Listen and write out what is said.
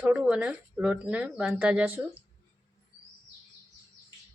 થોડું અને લોટને બાંધતા જશું.